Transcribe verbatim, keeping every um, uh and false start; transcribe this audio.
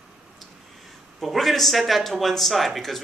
But we're going to set that to one side because